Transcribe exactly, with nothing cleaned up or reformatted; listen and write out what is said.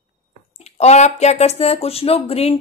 और आप क्या कर सकते हैं, कुछ लोग ग्रीन।